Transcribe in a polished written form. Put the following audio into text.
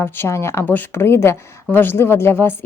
Навчання, або ж прийде важлива для вас.